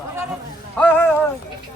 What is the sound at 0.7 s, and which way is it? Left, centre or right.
Speech, centre.